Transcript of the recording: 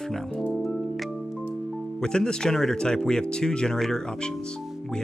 For now. Within this generator type, we have two generator options. We